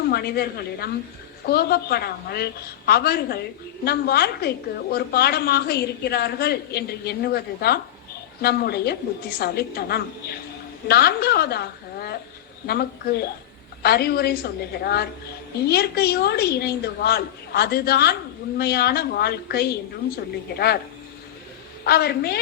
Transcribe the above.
மனிதர்களிடம் கோபப்படாமல் அவர்கள் நம் வாழ்க்கைக்கு ஒரு பாடமாக இருக்கிறார்கள் என்று எண்ணுவதுதான் நம்முடைய புத்திசாலித்தனம். நான்காவதாக நமக்கு அறிவுரை சொல்லுகிறார், இயற்கையோடு இணைந்து வாழ், அதுதான் உண்மையான வாழ்க்கை என்றும் சொல்லுகிறார். அவர்.